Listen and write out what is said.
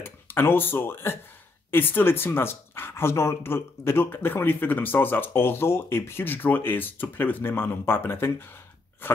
And also, it's still a team that has no, they can't really figure themselves out. Although a huge draw is to play with Neymar and Mbappe, and I think